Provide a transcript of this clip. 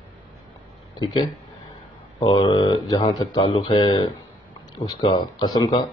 ठीक है। और जहाँ तक ताल्लुक़ है उसका कसम का।